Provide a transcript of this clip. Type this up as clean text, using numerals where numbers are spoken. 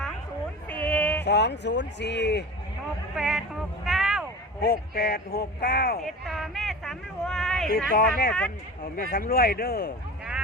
204 204 6869 6869 ติดต่อแม่สำรวย ติดต่อแม่สำรวยเด้อ จ้า